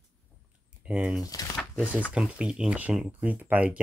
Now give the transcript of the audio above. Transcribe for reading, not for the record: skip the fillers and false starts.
And this is Complete Ancient Greek by